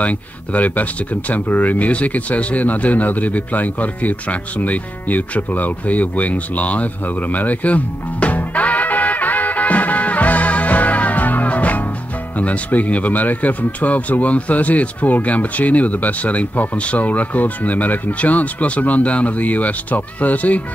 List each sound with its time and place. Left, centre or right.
0.0 s speech: left